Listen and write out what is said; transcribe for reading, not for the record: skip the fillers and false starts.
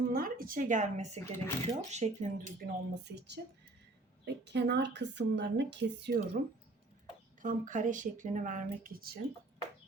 Bunlar içe gelmesi gerekiyor şeklin düzgün olması için. Ve kenar kısımlarını kesiyorum. Tam kare şeklini vermek için.